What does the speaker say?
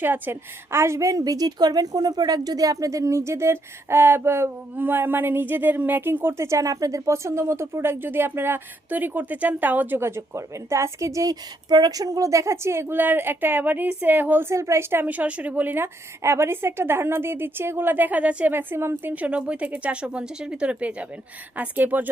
আছেন, আসবেন, ভিজিট করবেন। কোনো প্রোডাক্ট যদি আপনাদের নিজেদের মানে নিজেদের মেকিং করতে চান, আপনাদের পছন্দ মতো প্রোডাক্ট যদি আপনারা তৈরি করতে চান, তাও যোগাযোগ করবেন। তো আজকে যেই প্রোডাকশনগুলো দেখাচ্ছি, এগুলার একটা অ্যাভারেজ হোলসেল প্রাইসটা আমি সরাসরি বলি না, অ্যাভারেজ একটা ধারণা দিয়ে দিচ্ছি। এগুলো দেখা যাচ্ছে ম্যাক্সিমাম 390 থেকে 450-এর ভিতরে পেয়ে যাবেন। আজকে এই পর্যন্ত।